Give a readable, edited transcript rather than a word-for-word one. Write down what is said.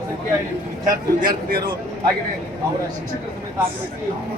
ಸಂಖ್ಯೆಯ ವಿದ್ಯಾರ್ಥಿ ವಿದ್ಯಾರ್ಥಿನಿಯರು ಹಾಗೆಯೇ ಅವರ ಶಿಕ್ಷಕರ ಸಮೇತ ಆಗಮಿಸಿ.